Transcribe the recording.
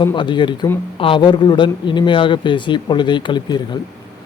அதிகரிக்கும். அவர்களுடன் இனிமையாக பேசி பொழுதை கழிப்பீர்கள்.